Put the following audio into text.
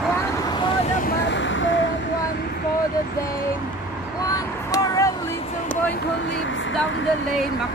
One for the master and one for the dame. One for a little boy who lives down the lane.